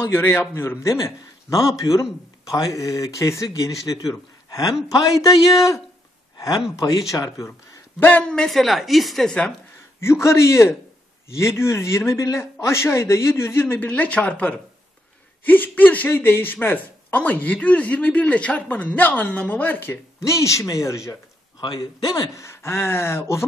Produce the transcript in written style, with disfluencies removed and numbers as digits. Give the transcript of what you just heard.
Göre yapmıyorum, değil mi? Ne yapıyorum? Kesri genişletiyorum. Hem paydayı hem payı çarpıyorum. Ben mesela istesem yukarıyı 721 ile aşağıyı da 721 ile çarparım. Hiçbir şey değişmez. Ama 721 ile çarpmanın ne anlamı var ki? Ne işime yarayacak? Hayır, değil mi? O zaman.